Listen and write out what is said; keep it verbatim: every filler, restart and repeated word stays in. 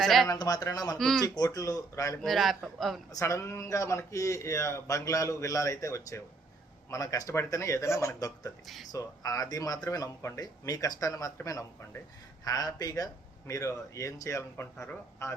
అన్నంత మాత్రాన మనకు వచ్చి కోట్లు రాలిపోవు. రాప- అవును. సడన్ గా మనకి ఆ, బంగ్లాలు విల్లాలు అయితే వచ్చేవి. మనం కష్టపడితేనే ఏదైనా మనకు దక్కుతుంది. సో అది మాత్రమే నమ్ముకోండి, మీ కష్టాన్ని మాత్రమే నమ్ముకోండి. హ్యాపీగా మీరు ఏం చేయాలనుకుంటున్నారో ఆ.